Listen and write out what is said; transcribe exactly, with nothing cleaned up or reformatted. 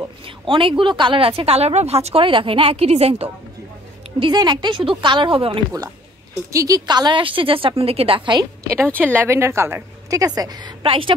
অনেকগুলো কালার আছে, কালার আমরা ভাঁজ করাই দেখাই না, একই ডিজাইন তো, ডিজাইন একটাই, শুধু কালার হবে অনেকগুলা। কি কি কালার আসছে জাস্ট আপনাদেরকে দেখাই। এটা হচ্ছে ল্যাভেন্ডার কালার, ঠিক আছে? প্রাইসটা।